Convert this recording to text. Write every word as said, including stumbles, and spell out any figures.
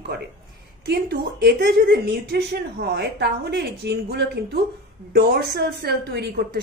করে। কিন্তু এতে যদি মিউটেশন হয়, তাহলে এই জিনগুলো কিন্তু ডরসাল সেল তৈরি করতে।